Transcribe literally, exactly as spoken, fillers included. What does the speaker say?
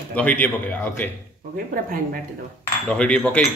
ଦହି ଟିକେ ପକେଇବା, ଓକେ। ପକେଇ ପୁରା ଫାଇନ୍ ବାଟିଦେବା। ଦହି ଟିକେ ପକେଇ।